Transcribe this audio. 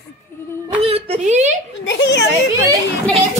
तेरी। नहीं, अभी।